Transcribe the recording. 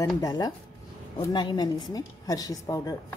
नहीं डाला और ना ही मैंने इसमें हर्शीज़ पाउडर।